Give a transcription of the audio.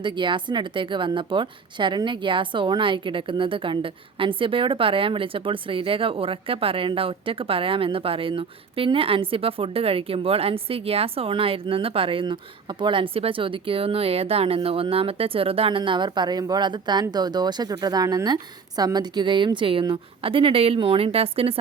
ഗ്യാസിനടുത്തേക്ക് വന്നപ്പോൾ ശരണ്യ ഗ്യാസ് ഓണായി കിടക്കുന്നത് കണ്ട് അൻസിബയോട് പറയാൻ വിളിച്ചപ്പോൾ ശ്രീരേഖ ഉറക്കെ പറയണ്ട, ഒറ്റക്ക് പറയാമെന്ന് പറയുന്നു. പിന്നെ അൻസിബ ഫുഡ് കഴിക്കുമ്പോൾ അൻസി ഗ്യാസ് ഓണായിരുന്നെന്ന് പറയുന്നു. അപ്പോൾ അൻസിബ ചോദിക്കുന്നു ഏതാണെന്ന്. ഒന്നാമത്തെ ചെറുതാണെന്ന് അവർ പറയുമ്പോൾ അത് താൻ ദോശ ചുട്ടതാണെന്ന് സമ്മതിക്കുകയും ചെയ്യുന്നു. അതിനിടയിൽ മോർണിംഗ് ടാസ്കിന്.